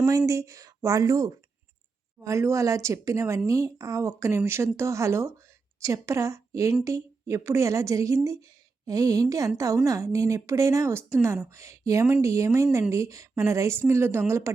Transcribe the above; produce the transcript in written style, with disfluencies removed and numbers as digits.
ఏమైంది? వాళ్ళు వాళ్ళు అలా చెప్పినవన్నీ ఆ ఒక్క నిమిషంతో హలో చెప్పరా, ఏంటి, ఎప్పుడు, ఎలా జరిగింది, ఏంటి అంత అవునా, నేను ఎప్పుడైనా వస్తున్నాను, ఏమండి ఏమైందండి, మన రైస్ మిల్లో దొంగలు.